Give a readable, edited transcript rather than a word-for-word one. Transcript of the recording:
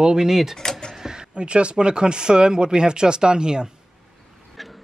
All we need. We just want to confirm what we have just done here.